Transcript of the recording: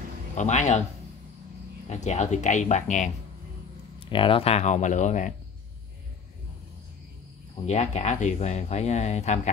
Thoải mái hơn. Ra chợ thì cây bạc ngàn, ra đó tha hồ mà lựa các bạn. Còn giá cả thì phải tham khảo.